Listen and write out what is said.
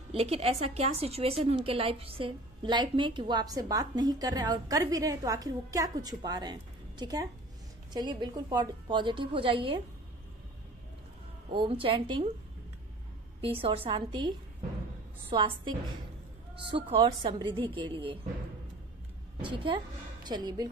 लेकिन ऐसा क्या सिचुएशन उनके लाइफ में कि वो आपसे बात नहीं कर रहे हैं, और कर भी रहे हैं तो आखिर वो क्या कुछ छुपा रहे हैं, ठीक है। चलिए बिल्कुल पॉजिटिव हो जाइए। ओम चैंटिंग, पीस और शांति, स्वास्तिक, सुख और समृद्धि के लिए, ठीक है। चलिए बिल्कुल।